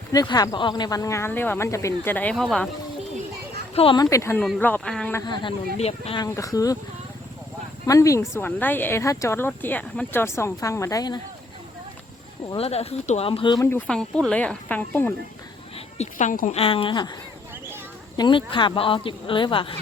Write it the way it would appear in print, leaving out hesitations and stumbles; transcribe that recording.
นึกภาพบ่ออกในวันงานเลยว่ามันจะเป็นจะได้เพราะว่ามันเป็นถนนรอบอ่างนะคะ ถนนเลียบอ่างก็คือ มันวิ่งสวนได้ไอ้ถ้าจอดรถเตี้ยมันจอดสองฝั่งมาได้นะ โอ้แล้วก็คือตัวอำเภอมันอยู่ฝั่งปุ้นเลยอะฝั่งปุ้น อีกฝั่งของอ่างอะค่ะ ยังนึกภาพบ่ออกอยู่เลยว่า